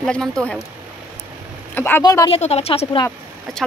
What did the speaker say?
लजमंतो है वो। अब बॉल बारी तो तब अच्छा से पूरा अच्छा।